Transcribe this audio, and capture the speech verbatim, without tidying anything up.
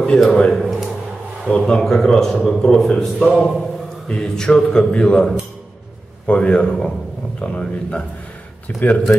Первой. Вот нам как раз, чтобы профиль встал и четко било поверху. Вот оно видно. Теперь.